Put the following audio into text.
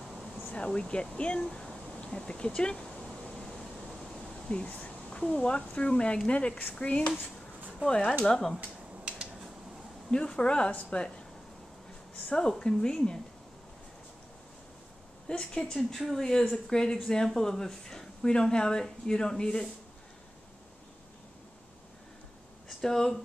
This is how we get in at the kitchen. These cool walk-through magnetic screens. Boy, I love them. New for us, but so convenient. This kitchen truly is a great example of if we don't have it, you don't need it. Stove.